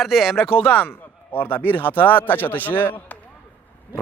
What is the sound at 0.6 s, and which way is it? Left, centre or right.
Speech, left.